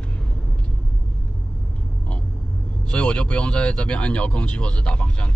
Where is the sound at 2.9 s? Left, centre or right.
Left.